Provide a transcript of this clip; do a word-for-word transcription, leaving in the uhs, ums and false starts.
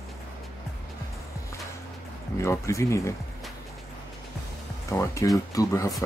Melhor prevenir, né? Então aqui o youtuber Rafael.